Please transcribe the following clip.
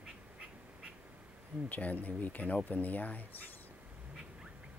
And gently we can open the eyes.